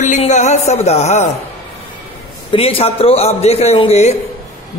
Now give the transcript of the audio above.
पुल्लिंगः शब्दाः। प्रिय छात्रों, आप देख रहे होंगे।